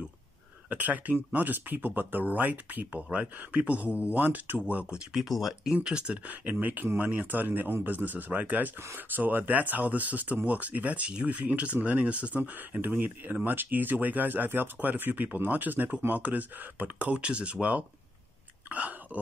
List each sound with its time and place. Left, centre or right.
0.7 s speech: right
4.6 s speech: centre
5.2 s speech: centre
6.5 s speech: right
18.7 s hiccup: right